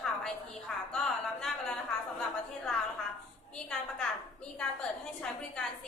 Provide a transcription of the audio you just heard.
ข่าวไอทีค่ะ ก็รับหน้าไปแล้วนะคะสำหรับประเทศลาวนะคะ มีการประกาศมีการเปิดให้ใช้บริการ